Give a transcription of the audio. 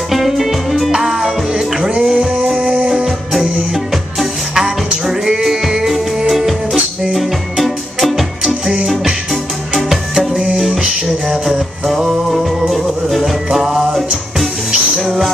I regret, babe, and it rips me to think that we should ever fall apart. So.